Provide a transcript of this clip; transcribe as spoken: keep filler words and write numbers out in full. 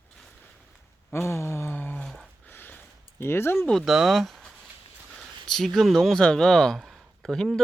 어, 예전보다 지금 농사가 더 힘들.